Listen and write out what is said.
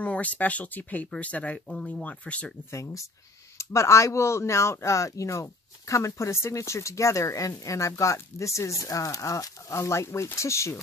More specialty papers that I only want for certain things. But I will now, you know, come and put a signature together, and I've got, this is a lightweight tissue.